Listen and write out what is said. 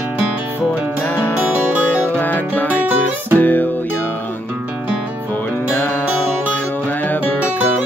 For now we'll act like we're still young. For now we'll never come.